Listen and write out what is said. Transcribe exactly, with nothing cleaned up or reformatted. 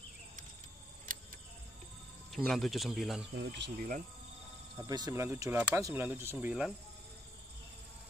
sembilan tujuh sembilan. sembilan tujuh sembilan. Habis sembilan tujuh delapan, sembilan tujuh sembilan.